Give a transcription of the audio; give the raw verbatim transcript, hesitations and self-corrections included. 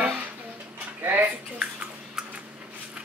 Okay.